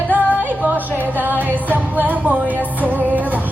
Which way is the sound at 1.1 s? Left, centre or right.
Right.